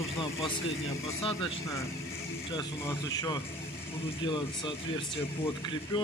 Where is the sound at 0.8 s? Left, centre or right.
Centre.